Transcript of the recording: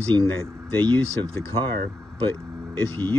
The use of the car, but if you